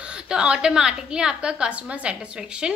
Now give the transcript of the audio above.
तो ऑटोमेटिकली आपका customer satisfaction.